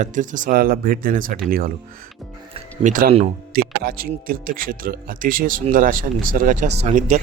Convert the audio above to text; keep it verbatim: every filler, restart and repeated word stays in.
तीर्थस्थळाला भेट देण्यासाठी निघालो. मित्रांनो, ते प्राचीन तीर्थक्षेत्र अतिशय सुंदर अशा निसर्गाच्या सानिध्यात.